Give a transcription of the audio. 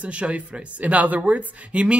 and shofros. In other words, he means